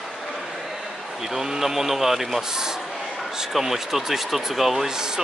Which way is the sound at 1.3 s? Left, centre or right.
Centre.